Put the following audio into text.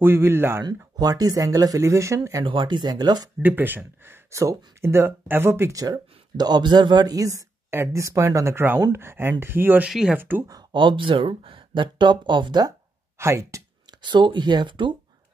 We will learn what is angle of elevation and what is angle of depression. So in the above picture, the observer is at this point on the ground and he or she have to observe the top of the height. So he have to